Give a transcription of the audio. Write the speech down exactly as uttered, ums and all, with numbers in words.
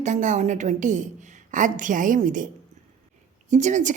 ఉన్నటువంటి అధ్యాయం ఇదే. ఇంచుమించు.